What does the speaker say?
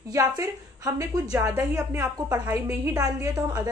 या फिर हमने कुछ ज़्यादा ही अपने आप को पढ़ाई में ही डाल लिया तो हम अदर